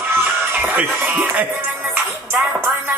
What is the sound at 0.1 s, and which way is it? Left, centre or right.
Music, right.